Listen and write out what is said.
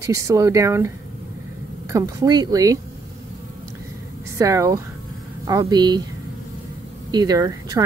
To slow down completely, so I'll be either trying